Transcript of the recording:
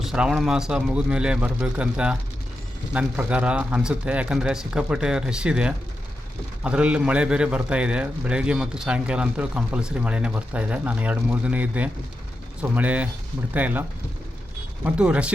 ಶ್ರಾವಣ ಮಾಸ ಮುಗಿದ ಮೇಲೆ ಬರಬೇಕಂತ ನನ್ನ ಪ್ರಕಾರ ಅನಿಸುತ್ತೆ. ಯಾಕಂದರೆ ಸಿಕ್ಕಾಪಟ್ಟೆ ರಶ್ ಇದೆ, ಅದರಲ್ಲಿ ಮಳೆ ಬೇರೆ ಬರ್ತಾ ಇದೆ. ಬೆಳಗ್ಗೆ ಮತ್ತು ಸಾಯಂಕಾಲ ಅಂತೂ ಕಂಪಲ್ಸರಿ ಮಳೆನೇ ಬರ್ತಾ ಇದೆ. ನಾನು 2-3 ದಿನ ಇದ್ದೆ, ಸೊ ಮಳೆ ಬಿಡ್ತಾ ಇಲ್ಲ ಮತ್ತು ರಶ್.